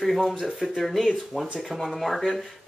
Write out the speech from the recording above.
Homes that fit their needs once they come on the market.